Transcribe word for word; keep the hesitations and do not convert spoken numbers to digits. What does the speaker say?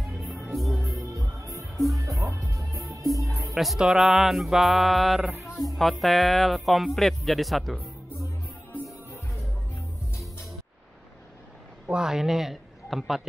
Restoran, bar, hotel, komplit jadi satu. Wah, ini tempat.